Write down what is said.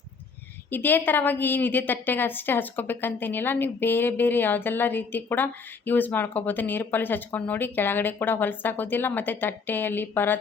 ಇದೇ ಥರವಾಗಿ ಇದೇ ತಟ್ಟೆಗೆ ಅಷ್ಟೇ ಹಚ್ಕೋಬೇಕಂತೇನಿಲ್ಲ, ನೀವು ಬೇರೆ ಬೇರೆ ಯಾವುದೆಲ್ಲ ರೀತಿ ಕೂಡ ಯೂಸ್ ಮಾಡ್ಕೋಬೋದು. ನೀರು ಪಾಲಿಶ್ ಹಚ್ಕೊಂಡು ನೋಡಿ, ಕೆಳಗಡೆ ಕೂಡ ಹೊಲಸಾಗೋದಿಲ್ಲ ಮತ್ತು ತಟ್ಟೆಯಲ್ಲಿ.